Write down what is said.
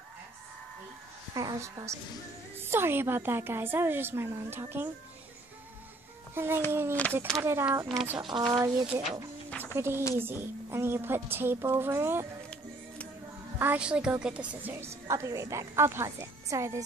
Alright, I'll just pause it. Sorry about that, guys. That was just my mom talking. And then you need to cut it out, and that's all you do. It's pretty easy. And then you put tape over it. I'll actually go get the scissors. I'll be right back. I'll pause it. Sorry, there's